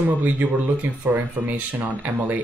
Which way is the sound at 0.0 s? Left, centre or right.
Right.